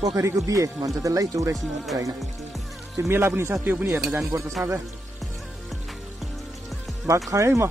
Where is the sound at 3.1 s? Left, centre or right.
Right.